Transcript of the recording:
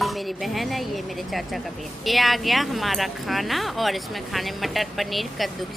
ये मेरी बहन है, ये मेरे चाचा का बेटा। ये आ गया हमारा खाना और इसमें खाने मटर पनीर, कद्दू की।